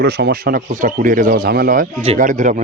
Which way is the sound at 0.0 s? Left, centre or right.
Right.